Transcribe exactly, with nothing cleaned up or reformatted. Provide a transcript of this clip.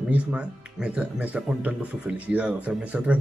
Misma me está, me está contando su felicidad, o sea, me está